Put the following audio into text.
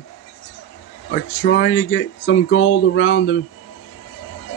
Are trying to get some gold around them.